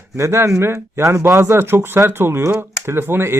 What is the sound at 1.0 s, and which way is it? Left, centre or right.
Speech, right.